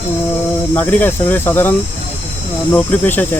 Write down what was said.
नागरिक आहेत सगळे साधारण नोकरीपेशाचे.